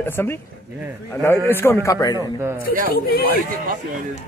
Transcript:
Assembly? Yeah. No, it's going to be copyrighted. No, Yeah, why is it copyrighted?